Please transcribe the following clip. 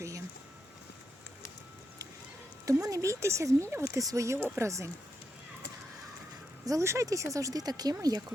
Тому не бійтеся змінювати свої образи. Залишайтеся завжди такими, як